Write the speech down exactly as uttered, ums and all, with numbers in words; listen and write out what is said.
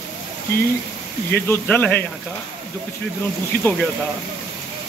कि ये जो जल है यहाँ का, जो पिछले दिनों दूषित हो गया था।